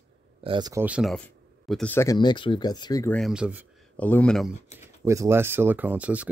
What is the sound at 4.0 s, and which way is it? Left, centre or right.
Speech, centre.